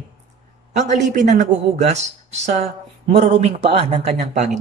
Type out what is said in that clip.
Ang alipin ang naghuhugas sa maruruming paa ng kanyang Panginoon.